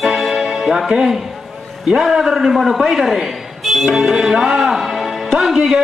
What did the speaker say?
ಯಾಕೆ ಯಾರಾದರೂ ನಿಮ್ಮನ್ನು ಬೈದರೆ? ಇಲ್ಲ, ತಂಗಿಗೆ.